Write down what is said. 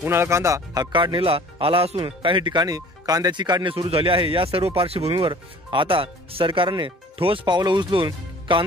उन्हाळा कांदा हा काढणीला आला असून काही ठिकाणी कांद्याची काढणी सुरू झाली आहे. या सर्व पार्श्वभूमीवर आता सरकारने ठोस पावलं उचलून कांदा.